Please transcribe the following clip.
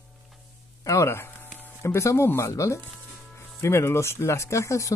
Ahora, empezamos mal, ¿vale? Primero, las cajas son